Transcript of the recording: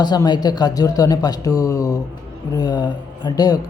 ఉపవాసం అయితే ఖర్జూర్తోనే ఫస్ట్ అంటే.